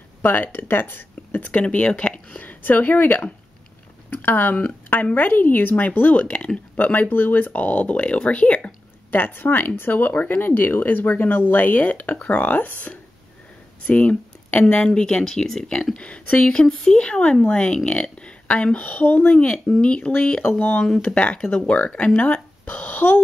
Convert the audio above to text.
But it's gonna be okay. So here we go. I'm ready to use my blue again, but my blue is all the way over here. That's fine. So what we're gonna do is we're gonna lay it across, see, and then begin to use it again. So you can see how I'm laying it. I'm holding it neatly along the back of the work. I'm not pulling.